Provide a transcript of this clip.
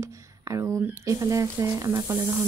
আৰু এইফালে আছে আমাৰ কলেজৰ।